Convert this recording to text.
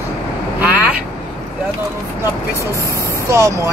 Ah, napesa somo.